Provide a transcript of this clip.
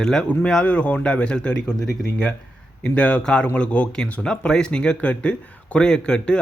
இல்லை உண்மையாகவே ஒரு ஹோண்டா வெசல் தேடி கொண்டு இருக்கிறீங்க, இந்த கார் உங்களுக்கு ஓகேன்னு சொன்னால் ப்ரைஸ் நீங்கள் கேட்டு குறைய கேட்டு.